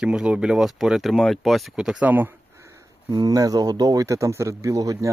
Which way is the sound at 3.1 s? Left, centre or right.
Right.